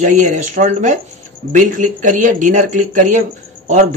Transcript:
जाइए रेस्टोरेंट में, bill click करिए, डिनर क्लिक करिए और।